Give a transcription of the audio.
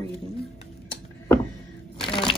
Reading.